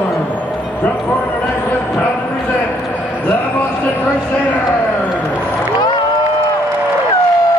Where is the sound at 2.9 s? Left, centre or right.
Left.